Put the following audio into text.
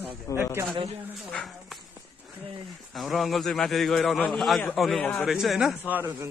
हाम्रो अङ्कल चाहिँ माथि गएर आउनु भएको रहेछ होइन।